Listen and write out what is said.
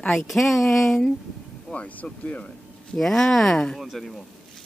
I can. Wow, it's so clear, man. Yeah. No phones anymore.